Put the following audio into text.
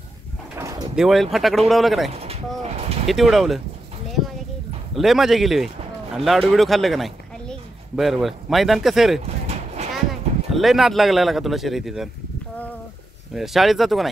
दिवाळीला फटाकडं उडवलं का नाही? हो. किती उडवलं? लय मजा केली. लय मजा केली होय. आणि लाडू बिडू खाल्लं का नाही? खाल्ली. बरं बरं. मैदान कसं आहे रे? छान आहे. लय नाद लागला का तुला शर्यतीचा? हो. शाळेत जातो का नाही?